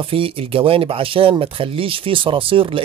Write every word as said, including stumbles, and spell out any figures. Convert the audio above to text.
في الجوانب عشان ما تخليش فيه صراصير.